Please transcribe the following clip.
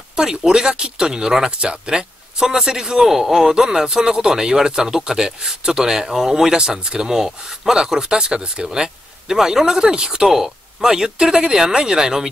っぱり俺がキットに乗らなくちゃってね。そんなセリフを、そんなことをね、言われてたのどっかで、ちょっとね、思い出したんですけども、まだこれ不確かですけどもね。で、まあ、いろんな方に聞くと、まあ、言ってるだけでやんないんじゃないのみ